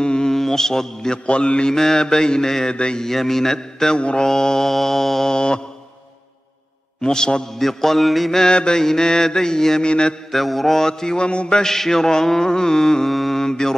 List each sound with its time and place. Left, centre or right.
0.0 s mantra: centre
1.2 s mantra: left
3.1 s mantra: centre; by 4.3 s left
4.3 s mantra: centre
5.3 s mantra: left
7.0 s mantra: centre
7.5 s mantra: centre
8.4 s mantra: left
10.3 s mantra: centre; by 11.6 s left
11.6 s mantra: centre